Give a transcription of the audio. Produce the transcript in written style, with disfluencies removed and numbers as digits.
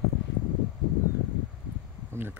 У меня.